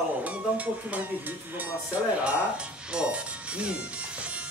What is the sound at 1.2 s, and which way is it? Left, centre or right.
Speech, right.